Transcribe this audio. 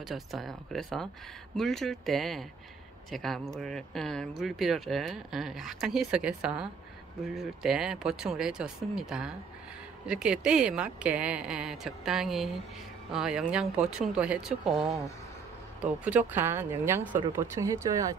줬어요. 그래서 물 줄 때 제가 물비료를 약간 희석해서 물 줄 때 보충을 해줬습니다. 이렇게 때에 맞게 적당히 영양 보충도 해주고 또 부족한 영양소를 보충해줘야.